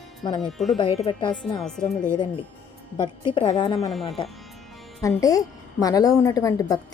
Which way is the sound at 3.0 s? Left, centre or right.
Centre.